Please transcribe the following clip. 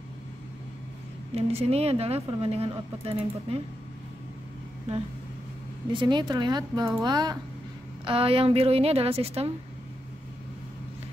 Dan di sini adalah perbandingan output dan inputnya. Nah, di sini terlihat bahwa yang biru ini adalah sistem.